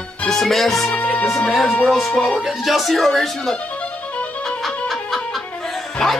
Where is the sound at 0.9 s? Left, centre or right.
Left.